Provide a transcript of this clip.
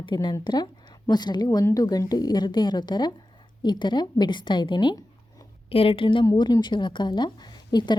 ಹಾಕಿದ ನಂತರ ಮೊಸರಲ್ಲಿ ಒಂದು ಗಂಟು ಇರದೇ ಇರೋ ಥರ ಈ ಥರ ಬಿಡಿಸ್ತಾ ಇದ್ದೀನಿ. 2ರಿಂದ 3 ನಿಮಿಷಗಳ ಕಾಲ ಈ ಥರ.